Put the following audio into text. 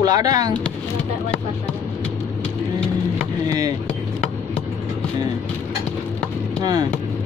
Ladang.